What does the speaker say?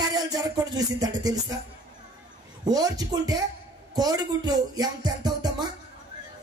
కార్యాలు జరగకుండా చూసిందంట తెలుసా? ఓర్చుకుంటే కోడిగుడ్డు ఎంత అవుతామా?